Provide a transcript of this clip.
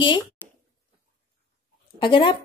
अगर आप